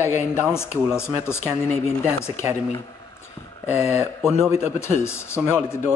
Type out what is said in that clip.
Äger en dansskola som heter Scandinavian Dance Academy. Och nu har vi ett öppet hus som vi har lite då.